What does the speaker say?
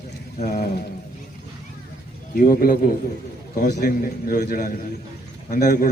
యువకులకు కౌన్సిలింగ్ నిర్వహించడానికి అందరూ కూడా.